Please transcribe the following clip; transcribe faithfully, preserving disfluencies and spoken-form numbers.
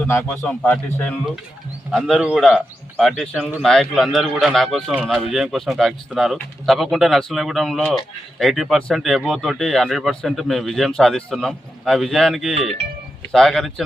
నా కోసం పార్టీ శ్రేణులు అందరూ కూడా, పార్టీ శ్రేణులు, నాయకులు అందరూ కూడా నా కోసం, నా విజయం కోసం కాంక్షిస్తున్నారు. తప్పకుండా నర్సన్నగూడెంలో eighty percent above తోటి హండ్రెడ్ పర్సెంట్ మేము విజయం సాధిస్తున్నాం. నా విజయానికి సహకరించిన.